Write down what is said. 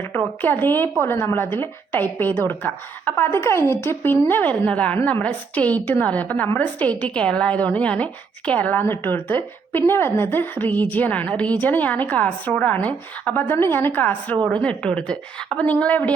ഒക്കെ അതേപോലെ നമ്മളതിൽ ടൈപ്പ് ചെയ്ത് കൊടുക്കുക. അപ്പോൾ അത് കഴിഞ്ഞിട്ട് പിന്നെ വരുന്നതാണ് നമ്മുടെ സ്റ്റേറ്റ് എന്ന് പറയുന്നത്. അപ്പോൾ നമ്മുടെ സ്റ്റേറ്റ് കേരള ആയതുകൊണ്ട് ഞാൻ കേരള എന്ന് ഇട്ട് കൊടുത്ത്. പിന്നെ വരുന്നത് റീജിയൻ ആണ്. റീജിയൻ ഞാൻ കാസർഗോഡാണ്. അപ്പോൾ അതുകൊണ്ട് ഞാൻ കാസർഗോഡ് എന്ന് ഇട്ട് കൊടുത്ത്. അപ്പോൾ നിങ്ങളെവിടെ